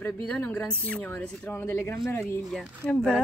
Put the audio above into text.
Bidone è un gran signore, si trovano delle gran meraviglie. È vero.